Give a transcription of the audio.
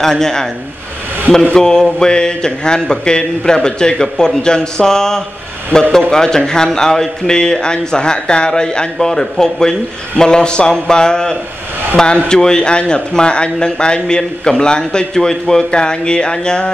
អញមិនគួរវេចង្ហាន់ប្រគេនព្រះបច្ចេកពុទ្ធអញ្ចឹងសោះ បើទុកឲ្យចង្ហាន់ឲ្យគ្នាអញសហការីអញបរិភោគវិញ មកលោះសំបើបានជួយអញ អាត្មាអញនឹងឯងមានកម្លាំងទៅជួយធ្វើការងារអញ។